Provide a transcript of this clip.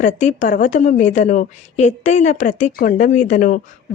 ప్రతి పర్వతము మీదను, ఎత్తైన ప్రతి కొండ మీదను.